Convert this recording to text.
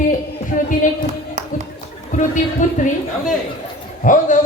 श्रुतीने कृती पुत्री. ಹೌದು.